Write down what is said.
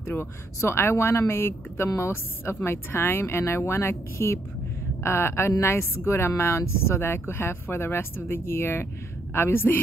Through. So I want to make the most of my time, and I want to keep a nice good amount so that I could have for the rest of the year. Obviously.